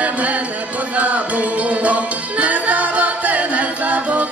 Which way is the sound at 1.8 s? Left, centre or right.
Right.